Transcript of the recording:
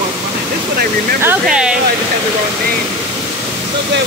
This one I remember. Okay. Very well. I just had the wrong name. So glad.